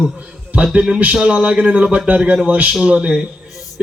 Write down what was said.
10 నిమిషాలు అలాగే నిలబడ్డారు. కానీ వర్షంలోనే.